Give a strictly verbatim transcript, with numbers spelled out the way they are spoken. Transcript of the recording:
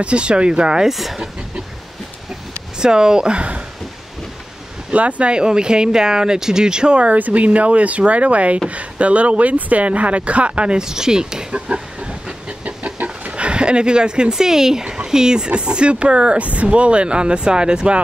To show you guys. So last night when we came down to do chores, we noticed right away that little Winston had a cut on his cheek. And if you guys can see, he's super swollen on the side as well.